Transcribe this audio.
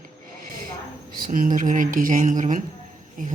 সুন্দর করে ডিজাইন করবেন।